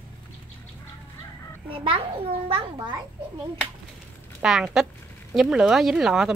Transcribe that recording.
Mày bắn luôn bắn bởi. Tàn tích, nhúm lửa dính lọ.